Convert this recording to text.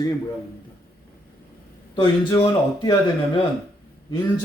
모양입니다. 또 인증은 어때야 되냐면.